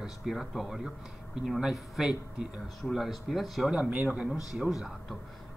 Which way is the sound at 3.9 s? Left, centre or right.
Centre.